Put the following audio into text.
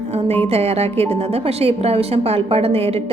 നെയ്യ് തയ്യാറാക്കിയിരുന്നത്. പക്ഷേ ഇപ്രാവശ്യം പാൽപ്പാട നേരിട്ട്